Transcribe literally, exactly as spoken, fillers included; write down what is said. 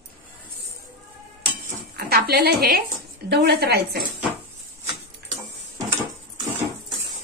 आता आपल्याला हे ढवळत राहायचंय.